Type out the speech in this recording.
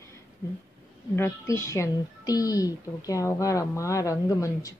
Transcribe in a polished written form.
नृत्यन्ति, तो क्या होगा? रमा रंगमंच।